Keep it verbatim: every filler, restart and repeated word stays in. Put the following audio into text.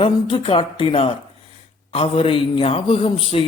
திறந்து காட்டினார். அவரை ஞாபகம்.